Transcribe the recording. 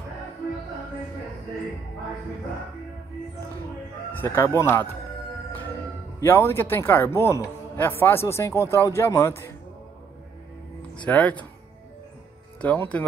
Isso é carbonato. E aonde que tem carbono, é fácil você encontrar o diamante, certo? Então, tendo